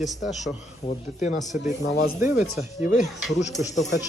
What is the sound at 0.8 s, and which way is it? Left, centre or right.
Speech, left.